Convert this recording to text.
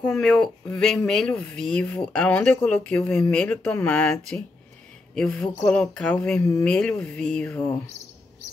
Com o meu vermelho vivo, aonde eu coloquei o vermelho tomate, eu vou colocar o vermelho vivo, ó.